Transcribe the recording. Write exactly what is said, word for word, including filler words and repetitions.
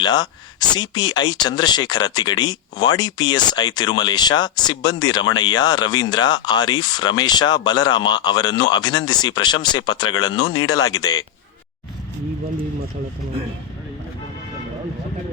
CPI Chandrashekhara Tigadi, ವಾಡಿ PSI Tirumalesha, ಸಿಬ್ಬಂದಿ ರಮಣಯ್ಯ, ರವೀಂದ್ರ, ಆರೀಫ್, ರಮೇಶ, ಬಲರಾಮ ಅವರನ್ನು ಅಭಿನಂದಿಸಿ ಪ್ರಶಂಸೆ ಪತ್ರಗಳನ್ನು ನೀಡಲಾಗಿದೆ. ಈಗ ಬಂದು ಈಗ ಮಾತಾಡತ್ತ.